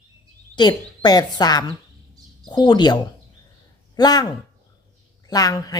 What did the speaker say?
783 คู่เดียว ล่าง ล่างให้